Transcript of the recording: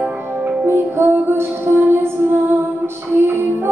Mi kogoś, kto nie zmąci.